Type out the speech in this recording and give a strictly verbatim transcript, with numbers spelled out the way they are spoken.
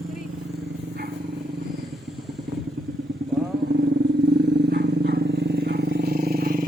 Wow.